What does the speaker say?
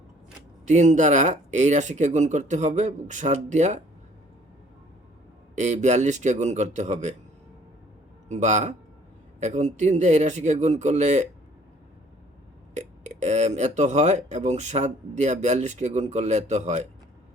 3 দ্বারা এই রাশিকে গুণ করতে হবে, 7 দিয়া এই 42কে গুণ করতে হবে। বা এখন 3 দিয়ে এই রাশিকে গুণ করলে এত হয় এবং 7 দিয়া 42কে গুণ করলে এত হয়।